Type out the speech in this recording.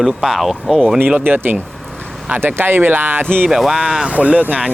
หรือเปล่า โอ้วันนี้รถเยอะจริง อาจจะใกล้เวลาที่แบบว่าคนเลิกงาน